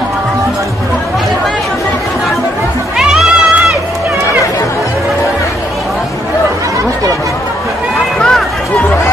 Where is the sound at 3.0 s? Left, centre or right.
Centre.